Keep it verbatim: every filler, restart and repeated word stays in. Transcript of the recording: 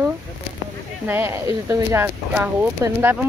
Né? Eu já tô já com a roupa, não dá pra